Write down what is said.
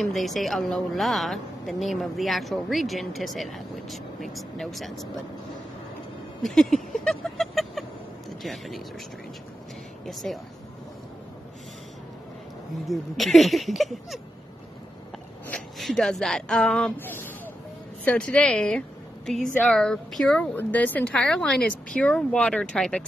They say Alola, the name of the actual region, to say that, which makes no sense, but... The Japanese are strange. Yes, they are. She does that. So today, these are pure, this entire line is pure water type.